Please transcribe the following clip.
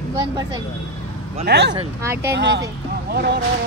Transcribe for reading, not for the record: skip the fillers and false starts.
1%। 1%। हाँ, 10 में से। और।